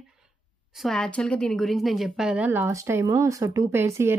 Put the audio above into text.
So యాక్చువల్గా దీని గురించి నేను చెప్పాను కదా last time. So 2 pairs year.